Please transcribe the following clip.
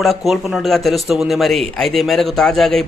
కూడా కోల్పోయినట్టుగా తెలుస్తూ ఉంది. మరి అయితే ఈ మేరకు తాజాగా.